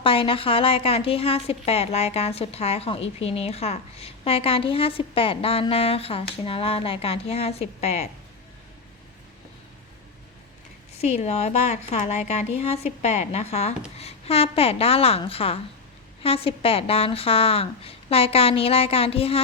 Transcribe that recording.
ไปนะคะ รายการที่ 58 รายการสุดท้ายของ EP นี้ค่ะ รายการที่ 58 ด้านหน้าค่ะ ชินราชรายการที่ 58 400 บาทค่ะ รายการที่ 58 นะคะ 58 ด้านหลังค่ะ 58 ด้านข้าง รายการนี้รายการที่